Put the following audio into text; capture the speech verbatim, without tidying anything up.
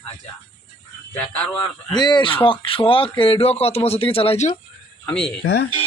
আচ্ছা, বেকারও আর যে শখ শখ রেডিও কত বছর থেকে চালাইছো? আমি? হ্যাঁ।